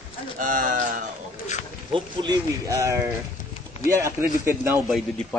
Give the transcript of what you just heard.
Hopefully we are accredited now by the department.